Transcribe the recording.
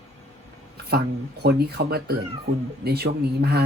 ฟังคนที่เขามาเตือนคุณในช่วงนี้บ้าง